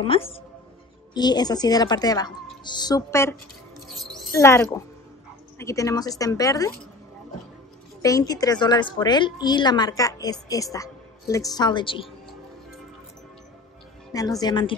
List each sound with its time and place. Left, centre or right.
0.0 s a woman's voice: centre
3.9 s a sound: centre
5.6 s a woman's voice: centre
8.0 s a woman's voice: centre
14.4 s a woman's voice: centre